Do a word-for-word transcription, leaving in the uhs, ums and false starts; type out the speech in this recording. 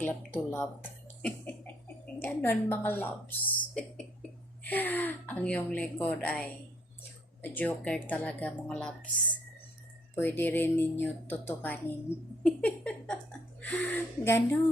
Love to love. Ganon, mga loves. Ang iyong likod ay joker talaga, mga loves. Pwede rin ninyo tutukanin. Ganon.